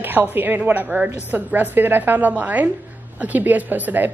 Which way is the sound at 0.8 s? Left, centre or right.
Right.